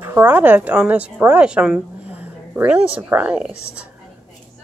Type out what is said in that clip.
Product on this brush. I'm really surprised.